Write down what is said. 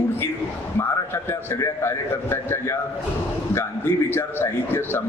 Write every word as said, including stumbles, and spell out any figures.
महाराष्ट्रातल्या सगळ्या कार्यकर्त्यांच्या या गांधी विचार साहित्य.